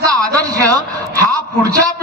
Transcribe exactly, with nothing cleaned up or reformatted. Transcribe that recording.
आदर्श हा पुढच्या.